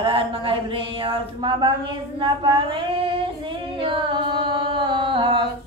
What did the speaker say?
Mga Hebreos, mabangis na Pariseo.